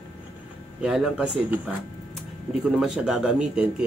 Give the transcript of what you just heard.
Kaya lang kasi, di ba, hindi ko naman siya gagamitin. Kaya